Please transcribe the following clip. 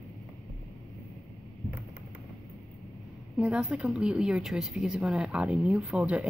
Now that's like completely your choice if you guys want to add a new folder.